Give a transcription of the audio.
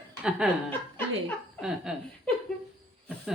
അല്ലേ?